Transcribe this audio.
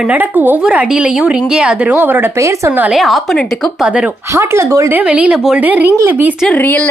நடக்கும் ஒவ்வொரு அடியிலையும் ரிங்கே அதிரும். அவரோட பெயர் சொன்னாலே ஆப்பனண்ட்டுக்கு பதறும். ஹார்ட்ல கோல்டு, வெளியில போல்டு, ரிங்ல பீஸ்ட், ரியல்.